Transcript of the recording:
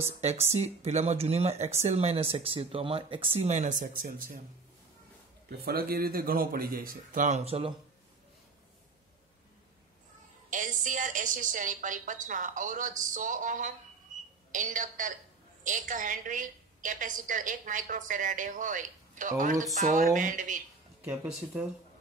એક્સી, પેલામાં જૂનીમાં XL minus XC, તો આમાં XC minus XL છે એમ. એટલે ફરક એ રીતે ઘણો પડી જાય છે. 93, ચલો. એલસીઆર એસી શ્રેણી પરિપથમાં અવરોધ 100 ohm, inductor 1 henry, capacitor 1 માઇક્રોફેરાડે હોય તો અવરોધ અર્ધ power 100 bandwidth. Capacitor.